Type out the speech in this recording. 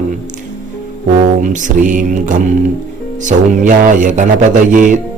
ஓம் ஸ்ரீம் கம் சௌம்யாய கணபதயே.